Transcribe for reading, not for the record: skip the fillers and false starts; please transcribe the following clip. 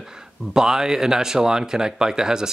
Buy an EchelonConnect bike that has a